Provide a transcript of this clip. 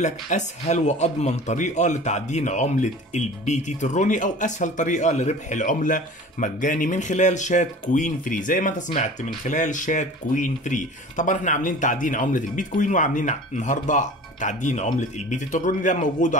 لك أسهل واضمن طريقه لتعدين عمله البي تي تروني، أو أسهل طريقه لربح العملة مجاني من خلال شات كوين فري. زي ما انت سمعت، من خلال شات كوين فري. طبعا إحنا عاملين تعدين عمله البيتكوين، وعاملين النهارده تعدين عمله البي تي تروني، ده موجود.